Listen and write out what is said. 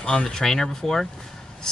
On the trainer before.